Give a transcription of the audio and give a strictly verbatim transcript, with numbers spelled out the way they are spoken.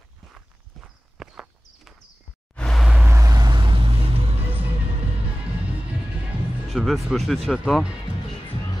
Czy wy słyszycie to?